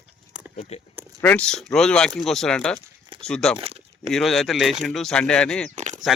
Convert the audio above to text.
Okay friends, రోజు వాకింగ్కి వస్తాడంట, చూద్దాం. ఈరోజు అయితే లేచిండు, సండే అని.